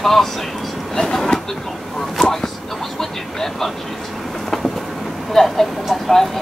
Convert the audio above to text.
Car sales let them have the Golf for a price that was within their budget. Let's take it for a test drive.